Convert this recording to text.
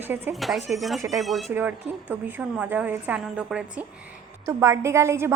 এসেছে, তাই সেই জন্য সেটাই বলছিল আর কি। তো ভীষণ মজা হয়েছে, আনন্দ করেছি। তো বার্থডে গার্ল এই যে।